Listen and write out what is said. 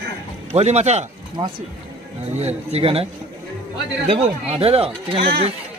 Poultry माछा? मासी। हाँ, ये चिकन है। देबो? हाँ, दे दो chicken leg piece.